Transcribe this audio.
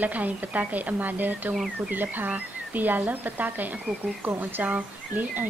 လခဲၫ့ပသးကဲၪအမၩဒဲ တဝၩ့ဖိၪသံၪလဖၪ သ့ၪယၫလၧပသးကဲၪအခိၪကူကိၭအကၠီၩ လ့ၩအၪ့